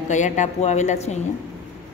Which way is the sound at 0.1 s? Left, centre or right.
Left.